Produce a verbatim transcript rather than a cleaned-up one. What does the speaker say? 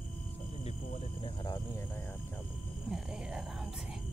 साले डिपो वाले इतने हरामी है ना यार, क्या बोलूँ। अरे आराम से।